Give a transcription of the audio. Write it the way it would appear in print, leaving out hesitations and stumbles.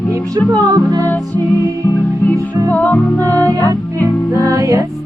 I przypomnę ci, i przypomnę, jak piękna.